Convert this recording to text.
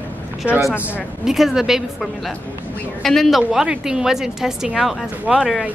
Drugs on her because of the baby formula. Weird. And then the water thing wasn't testing out as water, I